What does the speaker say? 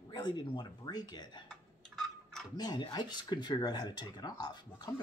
Really didn't want to break it. But man, I just couldn't figure out how to take it off. Well, come to